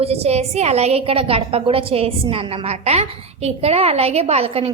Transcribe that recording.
పూజ చేసి అలాగే ఇక్కడ గడప కూడా చేసిన అన్నమాట. ఇక్కడ అలాగే బాల్కనీ.